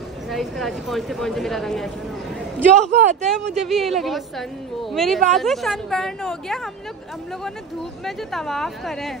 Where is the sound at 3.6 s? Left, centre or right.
Centre.